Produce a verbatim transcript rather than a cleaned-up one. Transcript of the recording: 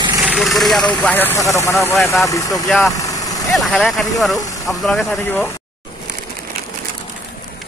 কুৰকুৰি আৰু বাহিৰত থকা দোকানৰ পৰা এটা বিছ টকীয়া। এই লাহে লাহে খাই থাকিম আৰু আপোনালোকে চাই থাকিব।